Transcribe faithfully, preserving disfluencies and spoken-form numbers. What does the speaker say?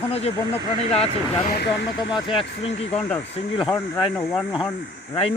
এখনও যে বন্যপ্রাণীরা আছে, যার মধ্যে অন্যতম আছে একশৃঙ্গী গন্ডার, single horn rhino, one horn rhino.